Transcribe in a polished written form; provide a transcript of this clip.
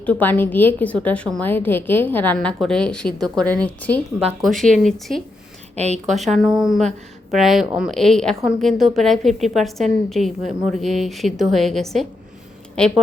একটু পানি দিয়ে কিছুটা সময় ঢেকে রান্না করে সিদ্ধ করে নিচ্ছি বা কষিয়ে নিচ্ছি। এই কষানো প্রায় এই এখন কিন্তু প্রায় 50% মুরগি সিদ্ধ হয়ে গেছে। এই।